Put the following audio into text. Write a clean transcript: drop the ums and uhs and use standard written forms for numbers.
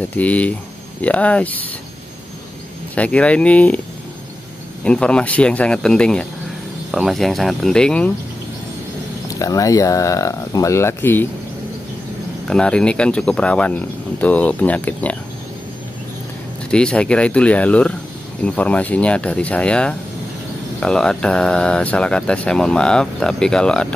Jadi ya, saya kira ini informasi yang sangat penting ya, informasi yang sangat penting, karena ya kembali lagi, kenari ini kan cukup rawan untuk penyakitnya. Jadi saya kira itu ya lur informasinya dari saya. Kalau ada salah kata saya mohon maaf, tapi kalau ada